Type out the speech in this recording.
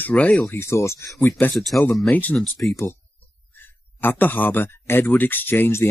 Rail, he thought. We'd better tell the maintenance people. At the harbour, Edward exchanged the